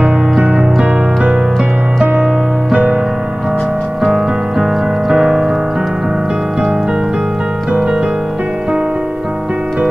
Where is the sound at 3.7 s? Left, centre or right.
Centre.